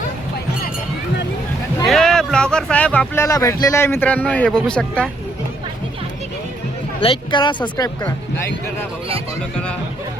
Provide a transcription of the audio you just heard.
हे ब्लॉगर साहेब आपल्याला भेटलेले आहे मित्रांनो, हे बघू शकता. लाईक करा, सबस्क्राईब करा. लाईक करा, भाऊला फॉलो करा.